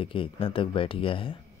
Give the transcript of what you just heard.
देखिए इतना तक बैठ गया है।